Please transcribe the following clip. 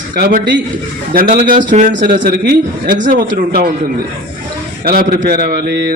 కాబట్టి జనరల్గా స్టూడెంట్స్ అనేసరికి ఎగ్జామ్ ఒత్తిడి ఉంటా ఉంటుంది. ఎలా ప్రిపేర్ అవ్వాలి?